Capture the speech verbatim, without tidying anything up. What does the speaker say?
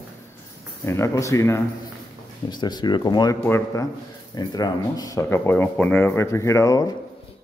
En la cocina, este sirve como de puerta. Entramos, acá podemos poner el refrigerador.